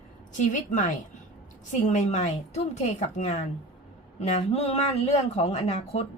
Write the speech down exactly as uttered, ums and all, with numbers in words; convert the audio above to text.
ชีวิตใหม่ สิ่งใหม่ ๆ ทุ่มเทกับงานนะมุ่งมั่นเรื่องของอนาคต